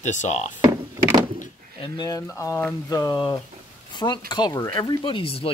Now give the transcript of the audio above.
This off. And then on the front cover, everybody's